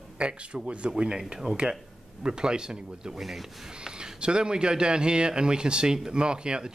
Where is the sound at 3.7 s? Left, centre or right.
Centre.